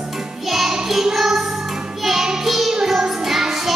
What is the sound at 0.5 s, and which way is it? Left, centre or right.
Music, centre.